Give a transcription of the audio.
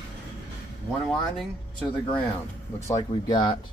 One winding to the ground. Looks like we've got